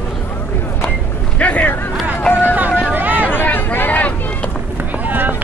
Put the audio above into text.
Get here! Run it out, run it out.